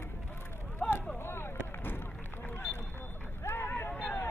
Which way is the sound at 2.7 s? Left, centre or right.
Left.